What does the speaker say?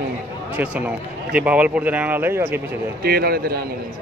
609। जी, बहावलपुर दे रहने वाले या अग्गे पिच्छे दे? तेल वाले दे रहने वाले।